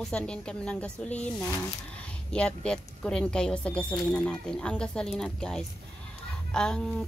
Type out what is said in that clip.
Usan din kami ng gasolina. I-update ko rin kayo sa gasolina natin. Ang gasolina guys, ang